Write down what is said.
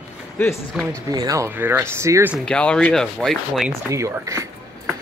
This is going to be an elevator at Sears and Galleria of White Plains, New York.